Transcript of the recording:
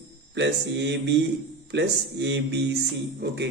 plus AB plus ABC. Okay.